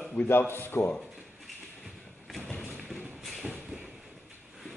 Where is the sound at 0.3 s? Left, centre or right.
Left.